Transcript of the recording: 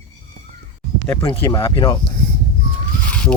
แต่พึ่งขี้หมาพี่น้อง ดู